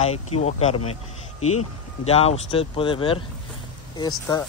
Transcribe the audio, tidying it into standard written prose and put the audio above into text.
A equivocarme. Y ya usted puede ver esta.